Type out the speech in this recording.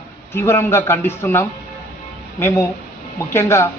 తీవ్రంగా ఖండిస్తున్నాం. మేము ముఖ్యంగా.